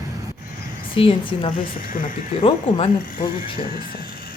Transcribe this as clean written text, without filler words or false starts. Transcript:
Сіянці на висадку на пікіровку у мене вийшло.